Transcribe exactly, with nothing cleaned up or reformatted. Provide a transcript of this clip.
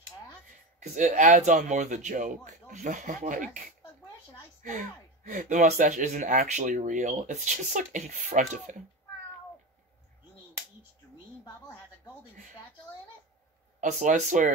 Because it adds on more of the joke. Like, But where should I start? The mustache isn't actually real. It's just, like, in front of him. You mean each dream bubble has a golden spatula in it? Also, I swear.